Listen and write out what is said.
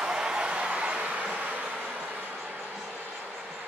(no speech)